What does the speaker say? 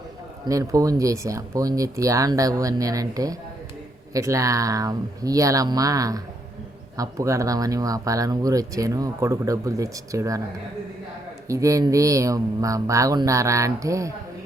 నేను ఫోన్ చేసా. ఫోన్ చేస్తే యాండవు అని నేనంటే, ఇట్లా ఇయ్యాలమ్మా అప్పు కడదామని మా పలానా ఊరు వచ్చాను, కొడుకు డబ్బులు తెచ్చిచ్చాడు అని. ఇదేంది బాగున్నారా అంటే.